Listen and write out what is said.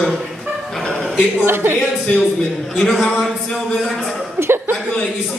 Or a van salesman. You know how I would sell vans? I'd be like, you see